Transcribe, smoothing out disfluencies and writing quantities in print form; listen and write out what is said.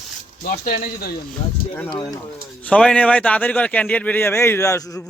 10টা এনেছি তো ওই জন্য। সবাই নে ভাই, তাড়াতাড়ি করে, ক্যান্ডিডেট বেরিয়ে যাবে। এই।